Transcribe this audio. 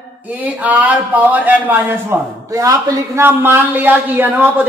A r power n minus 1। तो यहाँ पे लिखना, मान लिया कि एनवा पर।